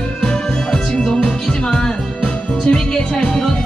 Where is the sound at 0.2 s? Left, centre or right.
Centre.